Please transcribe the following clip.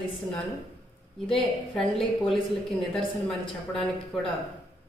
ఇస్తున్నాను. ఇదే ఫ్రెండ్లీ పోలీసులకి నిదర్శనం అని చెప్పడానికి కూడా.